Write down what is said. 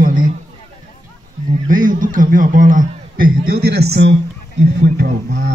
Ali no meio do caminho, a bola perdeu direção e foi para o mar.